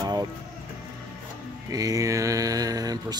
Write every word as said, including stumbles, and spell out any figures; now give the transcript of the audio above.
Out. And